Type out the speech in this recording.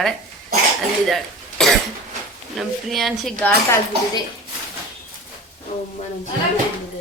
ಅಲ್ಲಿದ್ದಾಳೆ. ನಮ್ಮ ಪ್ರಿಯಾಂಶಿ ಘಾಟ್ ಆಗ್ಬಿಟ್ಟಿದೆ. ಅಮ್ಮ, ನಮ್ಮ.